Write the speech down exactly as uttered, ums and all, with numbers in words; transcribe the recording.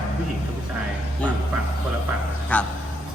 ผู้หญิงกับผู้ชายฝั่งฝั่งคนละฝั่ง ครับ